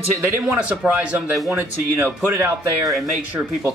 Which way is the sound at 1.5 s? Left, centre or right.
Right.